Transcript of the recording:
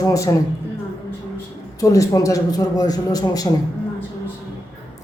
সমস্যা নেই? না, কোনো সমস্যা নেই। 40-50 বছর বয়স হলেও সমস্যা নেই? না, সমস্যা নেই।